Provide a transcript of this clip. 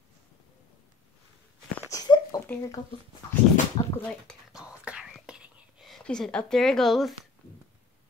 She said, up there it goes. She said, up there it goes. Kyra, you're getting it. She said, up there it goes.